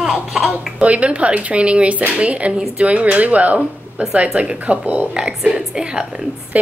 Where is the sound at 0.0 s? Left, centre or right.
Centre.